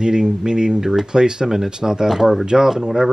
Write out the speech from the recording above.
Me needing to replace them, and it's not that hard of a job.